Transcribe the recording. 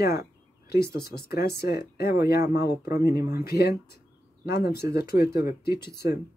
Hristos vaskrese, evo ja malo promijenim ambijent. Nadam se da čujete ove ptičice.